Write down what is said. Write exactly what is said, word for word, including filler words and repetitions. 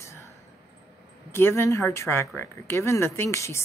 Given her track record, given the things she